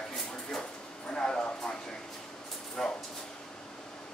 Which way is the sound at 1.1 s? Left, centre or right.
Centre.